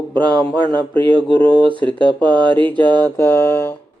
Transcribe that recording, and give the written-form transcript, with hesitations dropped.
బ్రాహ్మణ ప్రియ గురో శ్రిత పారిజాత.